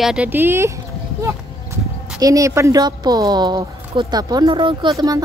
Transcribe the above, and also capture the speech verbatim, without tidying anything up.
Ada di ya. Ini pendopo Kota Ponorogo, teman-teman.